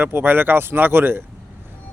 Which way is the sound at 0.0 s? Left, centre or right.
Right.